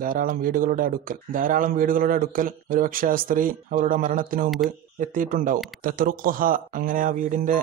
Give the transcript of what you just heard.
ധാരാളം വീടുകളുടെ അടുക്കൽ, ധാരാളം വീടുകളുടെ അടുക്കൽ ഒരുപക്ഷെ ആ സ്ത്രീ അവളുടെ മരണത്തിന് മുമ്പ് എത്തിയിട്ടുണ്ടാവും. തത്റുഖുഹ, അങ്ങനെ ആ വീടിന്റെ